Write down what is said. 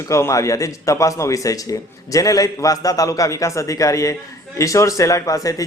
ચૂકવવામાં આવ્યા તે તપાસનો વિષય છે, જેને લઈ વાંસદા તાલુકા વિકાસ અધિકારીએ ઈશ્વર સેલાટ પાસેથી.